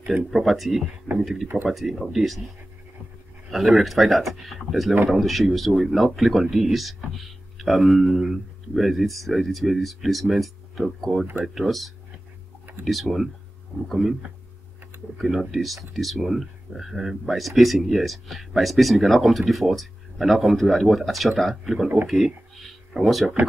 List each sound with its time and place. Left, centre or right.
0.0 s speech: centre
15.1 s speech: centre
22.0 s a sound: centre
22.9 s speech: centre